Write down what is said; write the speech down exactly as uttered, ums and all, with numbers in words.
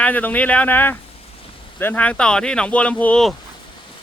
านจากตรงนี้แล้วนะ เดินทางต่อที่หนองบัวลำพู